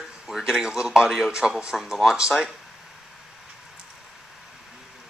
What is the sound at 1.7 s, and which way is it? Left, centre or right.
Speech, centre.